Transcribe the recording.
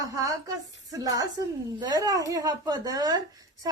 हा कसला सुंदर आहे हा पदर.